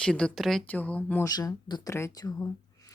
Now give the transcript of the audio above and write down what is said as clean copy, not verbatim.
Чи до третього, може, до третього.